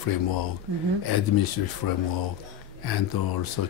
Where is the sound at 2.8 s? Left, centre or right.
Left.